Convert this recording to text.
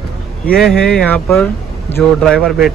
ये है यहाँ पर जो ड्राइवर बैठ।